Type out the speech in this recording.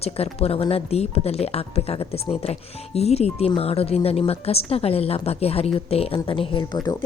ಕರ್ಪೂರವನ್ನು ದೀಪದಲ್ಲಿ ಹಾಕಬೇಕಾಗತ್ತೆ ಸ್ನೇಹಿತರೆ. ಈ ರೀತಿ ಮಾಡೋದ್ರಿಂದ ನಿಮ್ಮ ಕಷ್ಟಗಳೆಲ್ಲ ಬಗೆಹರಿಯುತ್ತೆ ಅಂತಲೇ ಹೇಳ್ಬೋದು.